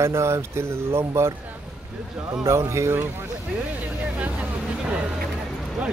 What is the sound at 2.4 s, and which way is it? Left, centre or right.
Speech, right.